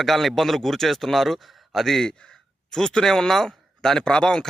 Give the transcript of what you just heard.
వర్గాలను ఇబ్బందులు గురి చేస్తున్నారు. అది చూస్తూనే ఉన్నాం. దాని ప్రభావం.